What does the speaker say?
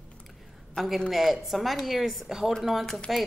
I'm getting that somebody here is holding on to faith.